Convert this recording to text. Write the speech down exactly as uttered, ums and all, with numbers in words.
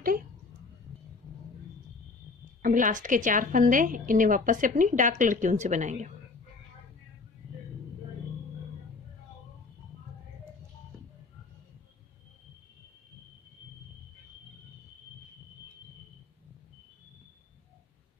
अब लास्ट के चार फंदे इन्हें वापस से अपनी डार्क कलर की ऊन से बनाएंगे।